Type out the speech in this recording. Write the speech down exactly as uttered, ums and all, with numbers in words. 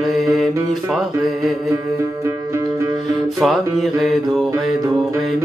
ré mi fa ré fa mi ré do ré do ré.